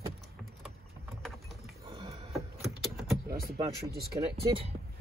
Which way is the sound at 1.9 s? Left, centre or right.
Right.